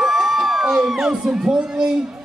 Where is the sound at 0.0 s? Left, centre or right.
Centre.